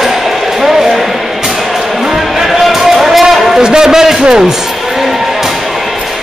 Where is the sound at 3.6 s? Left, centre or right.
Right.